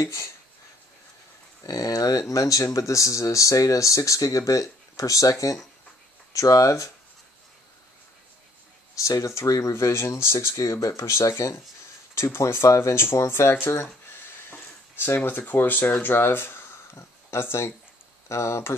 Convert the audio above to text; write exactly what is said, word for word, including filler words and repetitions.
And I didn't mention, but this is a SATA six gigabit per second drive. SATA three revision, six gigabit per second, two point five inch form factor. Same with the Corsair drive. I think uh, pretty